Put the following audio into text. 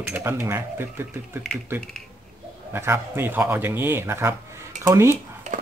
เดี๋ยวแป๊บนึงนะตึ๊ดตึ๊ดตึ๊ดตึ๊ดตึ๊ดตึ๊ด นะครับ นี่ถอดออกอย่างนี้นะครับ คราวนี้